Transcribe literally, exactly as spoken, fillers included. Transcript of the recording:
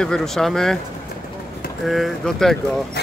Wyruszamy do tego.